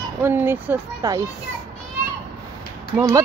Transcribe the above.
1927। Mohammad.